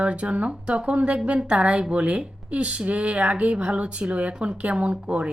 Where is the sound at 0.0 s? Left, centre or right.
Right.